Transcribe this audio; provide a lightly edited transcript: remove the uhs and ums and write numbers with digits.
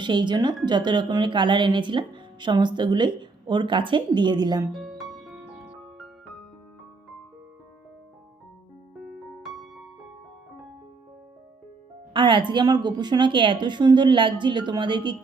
সেই জন্য যত রকমের কালার এনেছিলাম সমস্তগুলোই ওর কাছে দিয়ে দিলাম। আর আজকে আমার গোপুসোনাকে এত সুন্দর লাগছিল, তোমাদেরকে।